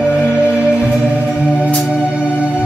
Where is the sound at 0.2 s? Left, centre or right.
Left.